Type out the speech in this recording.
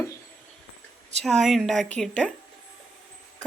ചായ ഉണ്ടാക്കിയിട്ട്.